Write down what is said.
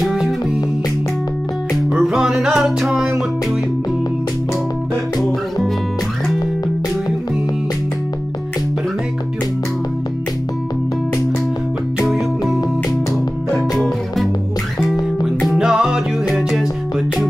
Do you mean? We're running out of time, what do you mean? What do you mean? Better make up your mind. What do you mean? When you nod your head yes, but you